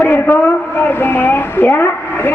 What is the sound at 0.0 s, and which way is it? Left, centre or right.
A man's voice, left.